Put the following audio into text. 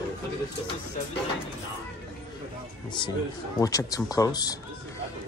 Let's see. We'll check some clothes.